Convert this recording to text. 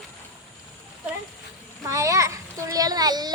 Friends, മഴ തുള്ളികൾ നല്ല.